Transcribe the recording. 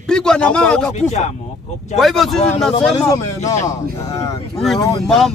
Pigwa na mawe akakufa. Kwa hivyo sisi tunasema huyu ni mama.